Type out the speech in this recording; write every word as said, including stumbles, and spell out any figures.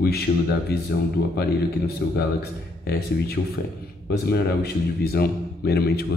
O estilo da visão do aparelho aqui no seu Galaxy S vinte e um F E. Para você melhorar o estilo de visão, primeiramente.